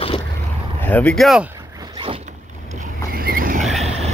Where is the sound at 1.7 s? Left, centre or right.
Right.